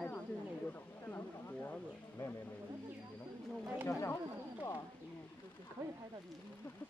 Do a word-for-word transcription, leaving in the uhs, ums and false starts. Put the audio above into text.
吃那个冰坨子。没有没有没有，你能。可以拍到你。